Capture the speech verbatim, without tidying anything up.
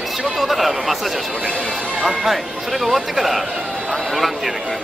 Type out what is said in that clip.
仕事だからあのマッサージの仕事やってるんですよ。あ、はい。それが終わってからボランティアで来る。